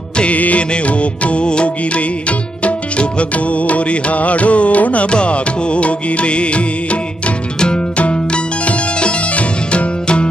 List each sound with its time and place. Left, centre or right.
0.3 s music: left
2.0 s music: left
5.1 s music: left